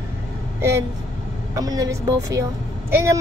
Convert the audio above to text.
And I'm gonna miss both of y'all. And